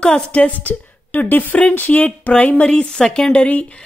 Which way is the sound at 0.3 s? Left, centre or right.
Left.